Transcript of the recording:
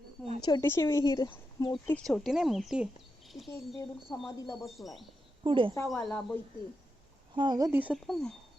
छोटीशी विहीर, मोठी, छोटी नाही, मोठी आहे. तिथे एक बेडूक समाधीला बसलाय. कुठे? मोठावाला बैते. हा ग, दिसत पण नाही.